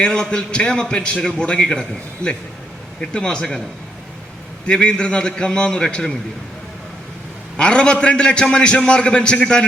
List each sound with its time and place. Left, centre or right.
0.0 s a man's voice: centre
4.6 s a man's voice: centre
7.5 s a man's voice: centre